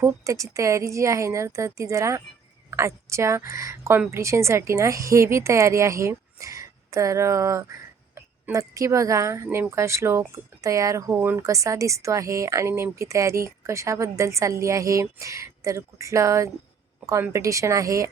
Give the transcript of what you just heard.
खूप त्याची तयारी जी आहे ना, तर ती जरा आजच्या कॉम्पिटिशनसाठी ना हेवी तयारी आहे. तर नक्की बघा नेमका श्लोक तयार होऊन कसा दिसतो आहे आणि नेमकी तयारी कशाबद्दल चालली आहे, तर कुठलं कॉम्पिटिशन आहे.